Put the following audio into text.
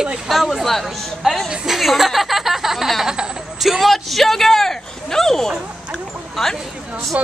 That was loud. I didn't see it. Too much sugar! No! I'm.